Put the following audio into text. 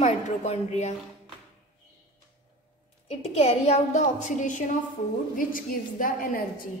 Mitochondria. It carry out the oxidation of food which gives the energy.